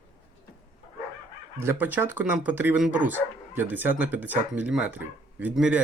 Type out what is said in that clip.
Для початку нам потрібен брус 50 на 50 мм. Відміряємо.